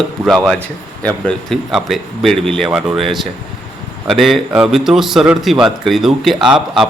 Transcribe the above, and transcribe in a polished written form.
પુરાવા છે એમનેથી આપણે મેળવી લેવાનો રહે છે. અને મિત્રો, સરળથી વાત કરી દઉં કે આપ.